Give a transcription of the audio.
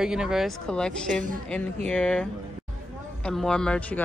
Universe collection in here and more merch, you guys.